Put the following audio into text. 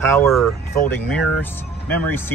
Power folding mirrors, memory seat.